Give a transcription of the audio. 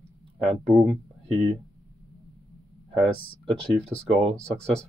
And boom, he has achieved his goal successfully.